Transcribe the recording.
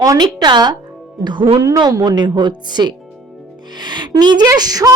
অনেকটা ধন্য মনে হচ্ছে। নিজের।